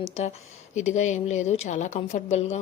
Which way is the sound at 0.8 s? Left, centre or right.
Left.